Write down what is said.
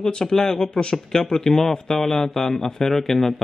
Απλά εγώ προσωπικά προτιμώ αυτά όλα να τα αναφέρω και να τα